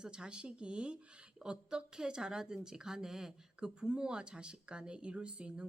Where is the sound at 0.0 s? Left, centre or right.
Right.